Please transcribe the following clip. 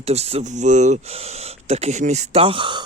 В таких містах.